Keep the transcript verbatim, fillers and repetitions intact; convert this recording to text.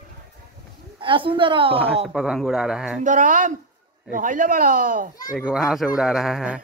ए सुंदरम। वहाँ से पतंग उड़ा रहा है। सुंदरम नहाइले बड़ा। एक वहाँ से उड़ा रहा है।